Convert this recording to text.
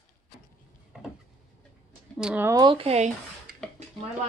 Okay. My